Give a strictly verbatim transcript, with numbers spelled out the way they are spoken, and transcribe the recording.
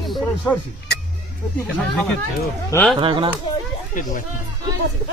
तपाईँको नाम?